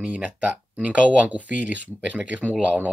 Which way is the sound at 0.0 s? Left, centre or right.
Right.